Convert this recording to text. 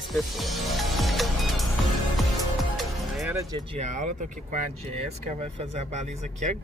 Pessoas. Galera, dia de aula, tô aqui com a Jéssica, vai fazer a baliza aqui.